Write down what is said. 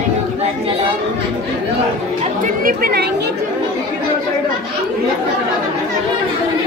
चलो अब चुन्नी पहनाएंगे, चुन्नी।